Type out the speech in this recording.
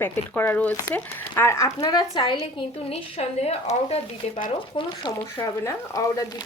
Packet করা রয়েছে। আর আপনারা চাইলে কিন্তু নিঃসন্দেহে অর্ডার দিতে পারো, কোনো সমস্যা হবে না, অর্ডার দিতে।